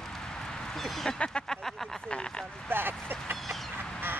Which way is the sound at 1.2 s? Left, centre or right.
Centre.